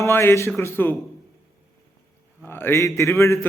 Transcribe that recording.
യേശു ക്രിസ്തു ഈ തിരുവെഴുത്ത്.